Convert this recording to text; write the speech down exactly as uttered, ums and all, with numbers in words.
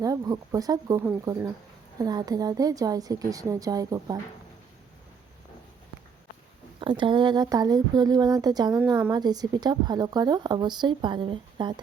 ভোগ প্রসাদ গ্রহণ করলাম। রাধে রাধে, জয় শ্রীকৃষ্ণ, জয় গোপাল। আর যারা যারা তালের ফুললি বানাতে জানো না, আমার রেসিপিটা ফলো করো, অবশ্যই পারবে। রাধে।